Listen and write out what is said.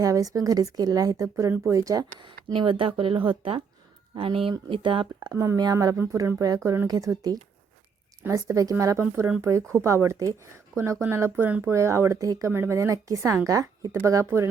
ह्यावेळेस पण घरीच केलेला आहे. तर पुरणपोळीच्या निवद दाखवलेला होता आणि इथं मम्मी आम्हाला पण पुरणपोळ्या करून घेत होती मस्तपैकी. मला पण पुरणपोळी खूप आवडते. कोणाकोणाला पुरणपोळी आवडते हे कमेंटमध्ये नक्की सांगा. इथं बघा पुरण.